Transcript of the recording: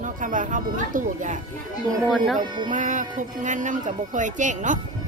เนาะ คำว่าเฮาบ่มีตู้ก็ บ่ม่วนเนาะ บ่มาคบงานนำก็บ่ค่อยแจ้งเนาะ.